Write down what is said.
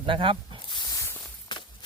นะครับ